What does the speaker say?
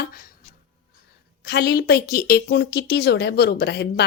खालीलपैकी एकूण किती जोड्या बरोबर आहेत?